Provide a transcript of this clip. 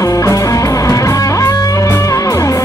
(no speech)